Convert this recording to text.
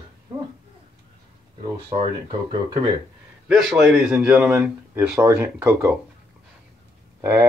Good old Sergeant Coco. Come here. This, ladies and gentlemen, is Sergeant Coco.